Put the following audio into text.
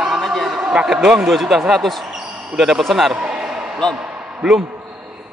Raket doang 2.100.000. Udah dapat senar? Belum. Belum.